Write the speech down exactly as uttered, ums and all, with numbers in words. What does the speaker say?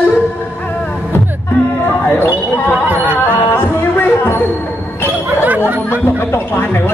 ไอ้โอ้ย ชีวิต โอ้มึงตกไปตกปลาไหนวะ